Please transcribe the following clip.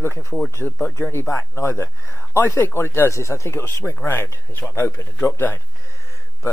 Looking forward to the journey back neither. I think what it does is I think it will swing round, is what I'm hoping, and drop down. But